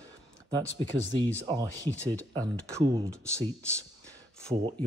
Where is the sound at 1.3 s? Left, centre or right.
Centre.